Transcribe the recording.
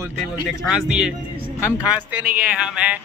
बोलते बोलते खांस दिए। हम खांसते नहीं हैं, हम हैं।